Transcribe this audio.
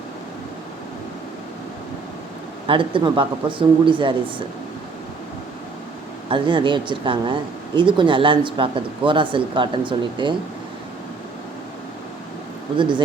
அடுத்து நம்ம பார்க்க போகிற சுங்குடி சாரீஸ். அதுலேயும் நிறைய வச்சுருக்காங்க. இது கொஞ்சம் நல்லா இருந்துச்சு பார்க்கறதுக்கு. கோரா சில்க் காட்டன் சொல்லிட்டு புது டிசைன்.